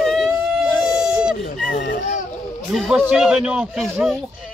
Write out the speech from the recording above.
Nous voici réunis en ce jour.